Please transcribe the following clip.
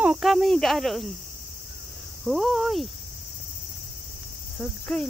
紙がある。おい。すっごい。